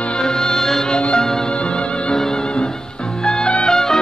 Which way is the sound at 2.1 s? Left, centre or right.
Centre.